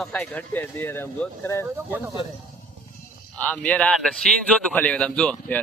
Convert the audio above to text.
કાંઈ ઘટે દે એમ જો ખરા, કેમ છે? આમ યાર, આ સીન જો તું ખાલી આમ જો યાર.